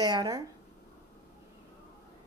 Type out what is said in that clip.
Better.